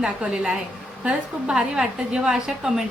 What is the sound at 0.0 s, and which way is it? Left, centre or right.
A woman's voice, centre.